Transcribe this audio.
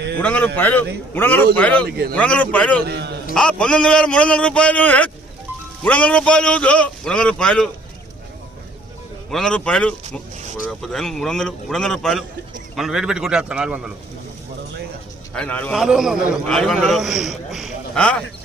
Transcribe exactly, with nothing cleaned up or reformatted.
మూడు వందల రూపాయలు, మూడు వందల రూపాయలు, మూడు వందల రూపాయలు. ఆ పంతొమ్మిది వేల మూడు వందల రూపాయలు, ఏ? మూడు వందల రూపాయలు, దో, మూడు వందల రూపాయలు, మూడు వందల రూపాయలు, ము- పదిహేను, మూడు వందలు, మూడు వందల రూపాయలు. మనం రేటు పెట్టి కొట్టేస్తాం. నాలుగు వందలు, అది నాలుగు వందలు, నాలుగు వందలు. ఆ?